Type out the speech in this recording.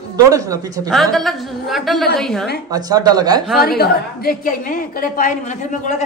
दौड़े थे ना पीछे पीछे। हाँ, गलत अड्डा लग गई। हाँ। अच्छा, अड्डा लगा है। हाँ, सारी देख के आई मैं, कड़े पाए नहीं मैंने, फिर मैं गोला।